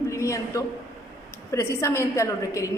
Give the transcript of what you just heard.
Cumplimiento precisamente a los requerimientos.